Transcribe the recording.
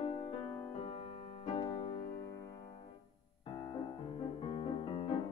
(no speech)